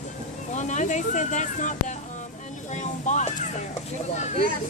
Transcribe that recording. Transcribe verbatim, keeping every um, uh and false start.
Well, no, they said that's not the um, underground box there.